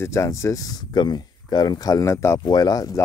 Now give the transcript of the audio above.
Chances कमी, कारण खालनं तापवायला.